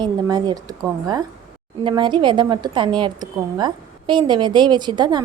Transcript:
இந்த மாதிரி எடுத்துக்கோங்க. இந்த மாதிரி விதை மட்டும் தனியாக எடுத்துக்கோங்க. இப்போ இந்த விதையை வச்சு தான் நம்ம.